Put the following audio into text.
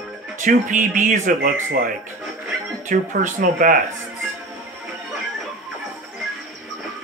Two PBs, it looks like. Two personal bests.